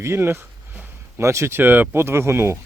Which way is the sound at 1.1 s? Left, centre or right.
Right.